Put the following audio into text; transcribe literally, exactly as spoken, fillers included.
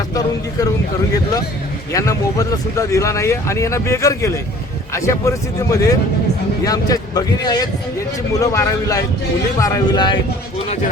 रस्ता रुंदी करून करून घेतलं, यांना मोबदला सुद्धा दिला नाही आणि यांना बेघर केलंय. अशा परिस्थितीमध्ये या आमच्या भगिनी आहेत, यांची मुलं बारावीला आहेत, मुली बारावीला आहेत, कोणाचे.